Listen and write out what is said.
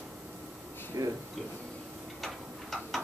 Good. Good.